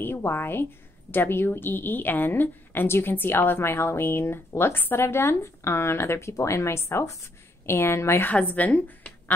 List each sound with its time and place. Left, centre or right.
0.0 s a woman's voice: left
8.3 s speech: left